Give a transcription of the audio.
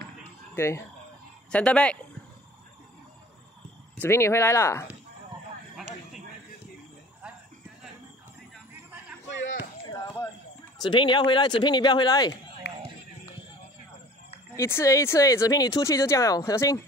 OK，center back，子平你回来了。子平你要回来，子平你不要回来。一次一次，子平你出去就这样了，小心。